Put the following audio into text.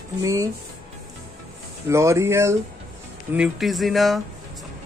Me, L'Oreal, Neutrogena.